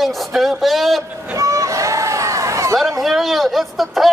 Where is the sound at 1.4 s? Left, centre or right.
Right.